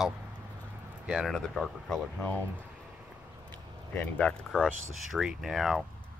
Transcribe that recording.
Again, another darker colored home. Panning back across the street now.